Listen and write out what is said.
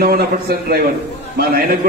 ఉన్నప్పటి డ్రైవర్. మా నాయనకు.